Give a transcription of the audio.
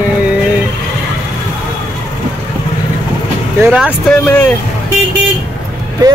ये रास्ते में।